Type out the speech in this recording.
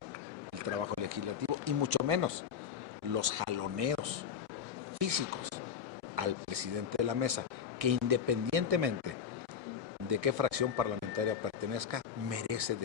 el trabajo legislativo y mucho menos los jaloneos físicos al presidente de la mesa, que independientemente de qué fracción parlamentaria pertenezca, merece.